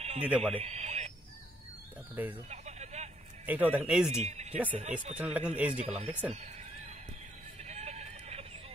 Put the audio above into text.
দিতে পারে। তারপরে এই যে এইটাও দেখেন এইচডি, ঠিক আছে, এই চ্যানেলটা কিন্তু এইচডি করলাম, দেখছেন।